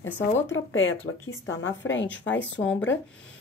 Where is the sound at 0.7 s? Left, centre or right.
Left.